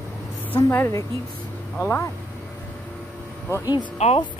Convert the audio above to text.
Somebody that eats a lot or eats often.